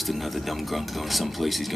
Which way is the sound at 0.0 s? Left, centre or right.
Centre.